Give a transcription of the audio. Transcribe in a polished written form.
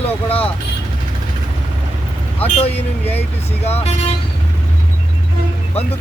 కూడా auto union ఏఐటీసీగా బంద్.